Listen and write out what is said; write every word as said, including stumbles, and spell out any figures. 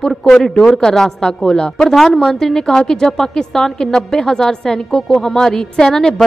Corridor का रास्ता खोला। प्रधानमंत्री ने कहा कि जब पाकिस्तान के नब्बे हजार सैनिकों को हमारी सेना ने।